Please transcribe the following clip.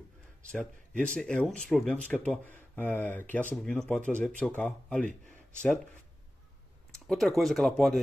certo? Esse é um dos problemas que essa bobina pode trazer para o seu carro ali, certo? Outra coisa que ela pode